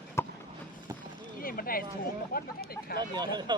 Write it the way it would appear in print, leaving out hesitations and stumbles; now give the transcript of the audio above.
นี่มันได้สูงมันไม่ได้ขาด